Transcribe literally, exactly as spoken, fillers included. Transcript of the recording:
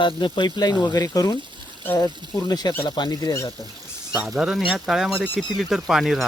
Pipeline वगैरे करून अ, पूर्ण शेताला पाणी दिलं जातं. साधारण ह्या तळ्यामध्ये किती लिटर पाणी राहतं?